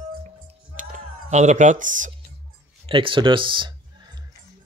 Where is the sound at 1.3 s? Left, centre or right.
Right.